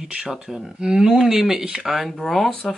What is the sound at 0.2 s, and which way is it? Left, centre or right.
Speech, centre.